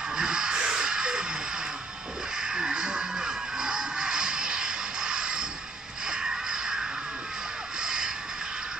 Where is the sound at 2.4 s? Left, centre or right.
Centre.